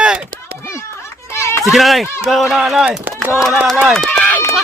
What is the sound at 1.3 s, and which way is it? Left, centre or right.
Children playing, left.